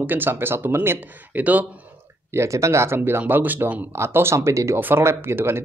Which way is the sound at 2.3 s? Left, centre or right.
Right.